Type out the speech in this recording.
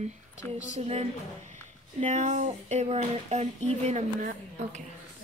2. So then now we're on an even amount. Okay.